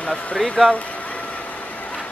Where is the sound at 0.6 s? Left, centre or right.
Centre.